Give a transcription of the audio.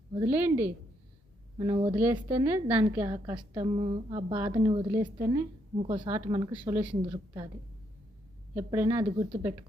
వదిలేయండి. మనం వదిలేస్తేనే దానికి ఆ కష్టము, ఆ బాధని వదిలేస్తేనే ఇంకోసారి మనకు సొల్యూషన్ దొరుకుతుంది. ఎప్పుడైనా అది గుర్తుపెట్టుకో.